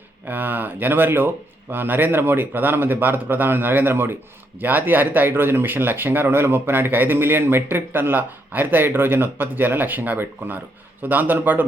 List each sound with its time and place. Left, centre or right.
0.3 s speech: right